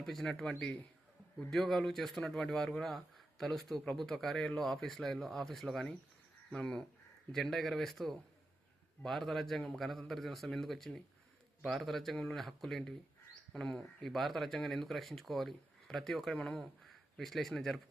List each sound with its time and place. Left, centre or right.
0.0 s a man's voice: centre